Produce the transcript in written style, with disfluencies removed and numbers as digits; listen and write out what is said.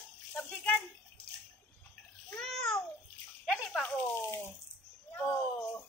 Tabligan. No. Dali ba? Oh. Oh.